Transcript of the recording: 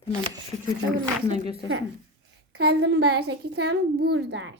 Tamam, şu çocuğun üstünden göstersene. Kalın bağırsak tam burada.